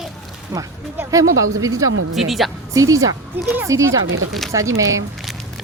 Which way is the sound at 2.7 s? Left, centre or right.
Right.